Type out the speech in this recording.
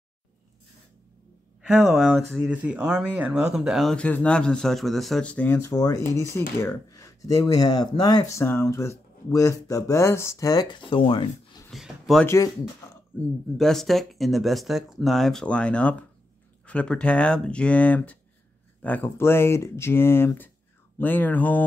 Hello, Alex's EDC Army, and welcome to Alex's Knives and Such, where the such stands for EDC gear. Today we have knife sounds with the Bestech Thorn. Budget Bestech in the Bestech knives lineup. Flipper tab, jammed. Back of blade, jammed. Lanyard hole.